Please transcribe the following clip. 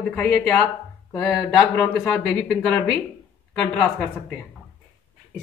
दिखाई है कि आप डार्क ब्राउन के साथ baby pink colour भी कंट्रास्ट कर सकते हैं।